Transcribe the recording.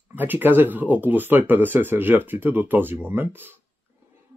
Значи казах, около 150 са жертвите до този момент.